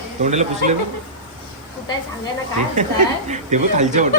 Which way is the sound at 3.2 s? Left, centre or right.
Right.